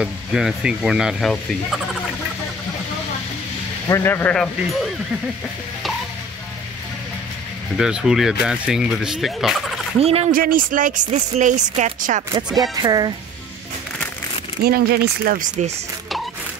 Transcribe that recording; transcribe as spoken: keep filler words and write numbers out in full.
Gonna think we're not healthy. We're never healthy. There's Julia dancing with his TikTok. Ninang Janice likes this Lay's ketchup. Let's get her. Ninang Janice loves this.